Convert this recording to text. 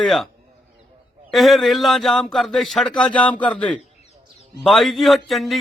آ۔ ایہہ ریلاں جام کردے، سڑکاں جام کردے۔ بائی جی، اوہ چنڈی۔